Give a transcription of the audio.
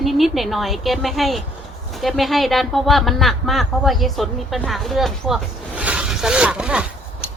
นิดๆหน่อยๆแกไม่ให้ดันเพราะว่ามันหนักมาก เพราะว่ายายสนมีปัญหาเรื่องพวก สันหลังค่ะ